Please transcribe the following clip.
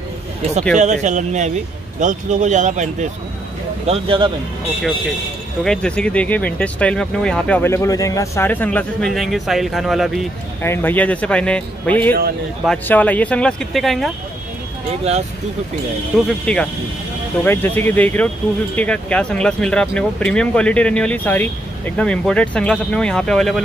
ये सबसे ज़्यादा चलन में है अभी, गर्ल्स लोग ज़्यादा पहनते हैं इसको, गर्ल्स ज़्यादा पहनते हैं। ओके ओके, तो गाइस जैसे कि देखिए विंटेज स्टाइल में अपने को यहाँ पे अवेलेबल हो जाएगा, सारे सनग्लासेस मिल जाएंगे, साहिल खान वाला भी एंड भैया जैसे पहने, भैया ये बादशाह वाला, ये सनग्लास कितने का आएगा? एक ग्लास 250 का है। 250 का। तो गाइस जैसे कि देख रहे हो 250 का क्या सनग्लास मिल रहा है अपने को, प्रीमियम क्वालिटी रहने वाली सारी, एकदम इंपोर्टेड सनग्लास अपने को यहाँ पे अवेलेबल।